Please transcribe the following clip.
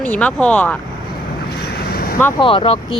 นี้มาพ้อร็อกกี